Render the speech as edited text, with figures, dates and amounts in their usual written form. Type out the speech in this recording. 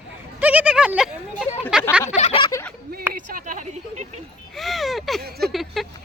तू किती खाल्लं? मी शाकाहारी.